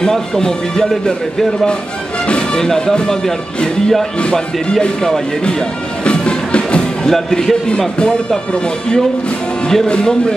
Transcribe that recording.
Más como oficiales de reserva en las armas de artillería, infantería y caballería. La 34ª promoción lleva el nombre